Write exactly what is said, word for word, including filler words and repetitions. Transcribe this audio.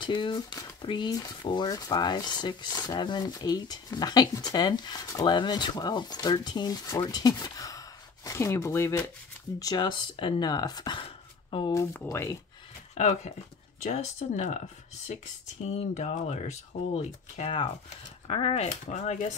Two, three, four, five, six, seven, eight, nine, ten, eleven, twelve, thirteen, fourteen. Can you believe it? Just enough. Oh boy. Okay, just enough. sixteen dollars. Holy cow. All right, well, I guess